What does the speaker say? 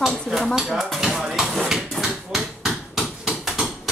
Calma, você vai matar.